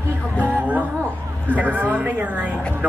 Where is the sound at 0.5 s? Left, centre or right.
Right.